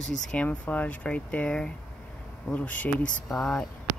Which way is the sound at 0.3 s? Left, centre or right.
Centre.